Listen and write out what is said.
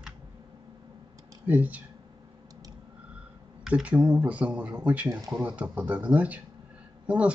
Видите? Таким образом можем очень аккуратно подогнать. И у нас